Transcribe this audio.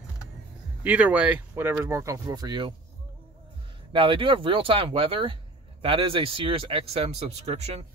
Either way, whatever's more comfortable for you. Now, they do have real-time weather. That is a SiriusXM subscription.